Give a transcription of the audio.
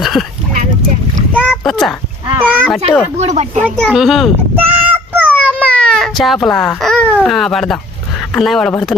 వచ్చా పట్టు. చేపలా? పడదాం. అన్నయ్య వాడు పడుతున్నా.